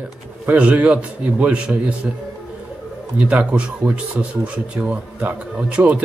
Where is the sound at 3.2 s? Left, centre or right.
Centre.